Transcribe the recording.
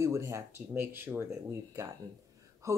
We would have to make sure that we've gotten.